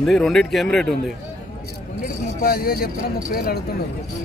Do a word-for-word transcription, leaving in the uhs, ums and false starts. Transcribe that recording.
ఉంది రెండింటికి ఏం రేటు ఉంది? రెండింటికి ముప్పై ఐదు వేలు చెప్తున్నా, ముప్పై వేలు అడుగుతున్నారు.